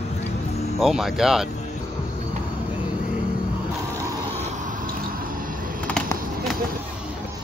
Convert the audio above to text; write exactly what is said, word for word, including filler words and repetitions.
Oh my God.